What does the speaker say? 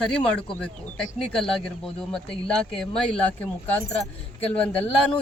ಸರಿ ಮಾಡ್ಕೋಬೇಕು. ಟೆಕ್ನಿಕಲ್ ಆಗಿರ್ಬೋದು ಮತ್ತು ಇಲಾಖೆ, MI ಇಲಾಖೆ ಮುಖಾಂತರ ಕೆಲವೊಂದೆಲ್ಲನೂ.